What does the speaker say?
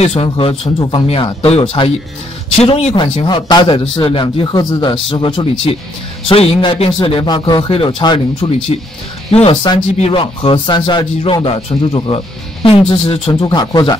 内存和存储方面都有差异。其中一款型号搭载的是2 G 赫兹的10核处理器，所以应该便是联发科黑柳 X20 处理器，拥有3 GB RAM 和32 GB ROM 的存储组合，并支持存储卡扩展。